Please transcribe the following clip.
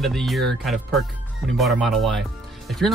Of the year kind of perk when we bought our Model Y. If you're in